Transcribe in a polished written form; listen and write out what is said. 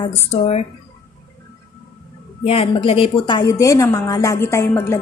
Drugstore. Yan, maglagay po tayo din ng mga, lagi tayong maglagay.